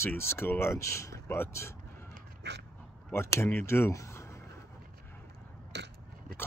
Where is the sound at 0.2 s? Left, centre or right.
Left.